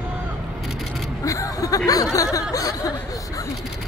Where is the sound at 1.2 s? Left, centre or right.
Left.